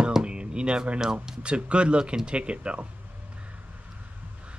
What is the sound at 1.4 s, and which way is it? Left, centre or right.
Speech, right.